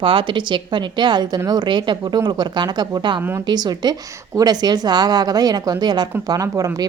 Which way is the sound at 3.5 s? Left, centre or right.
Right.